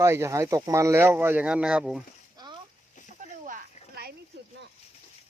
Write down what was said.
กล้จะหายตกมันแล้วว่าอย่างนั้นนะครับผม อ๋อเขาก็ดูอ่ะไหลไม่สุดเนาะ